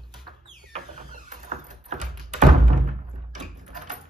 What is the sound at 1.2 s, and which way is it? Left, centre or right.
Door, right.